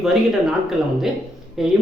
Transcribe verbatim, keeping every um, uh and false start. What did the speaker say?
வருகின்ற நாட்களில் வந்து.